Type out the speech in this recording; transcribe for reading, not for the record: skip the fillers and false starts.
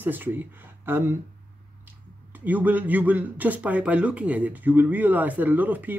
Ancestry, you will just by looking at it, you will realize that a lot of people.